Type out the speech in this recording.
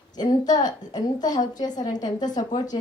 ఎంత ఎంత హెల్ప్ చేశారంటే, ఎంత సపోర్ట్.